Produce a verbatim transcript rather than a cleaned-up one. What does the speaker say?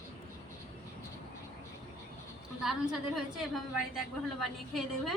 দারুণ স্বাদের হয়েছে। এভাবে বাড়িতে একবার হলো বানিয়ে খেয়ে দেখবে।